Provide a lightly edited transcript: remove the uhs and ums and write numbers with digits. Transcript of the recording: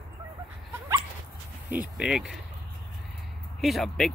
He's big. He's a big